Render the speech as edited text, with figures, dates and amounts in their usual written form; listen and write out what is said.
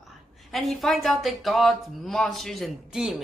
And he finds out that gods, monsters, and demons.